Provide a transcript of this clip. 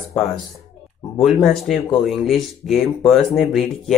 पास। Bull mastiff को English game purse ने breed किया।